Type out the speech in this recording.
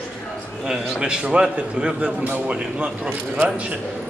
Вишивати, то ви будете на Олі. Вона трошки раніше.